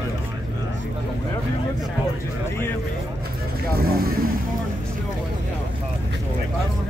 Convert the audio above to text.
Whatever you're looking for, just DM me. I got about 50 cars for sale right now. So if I don't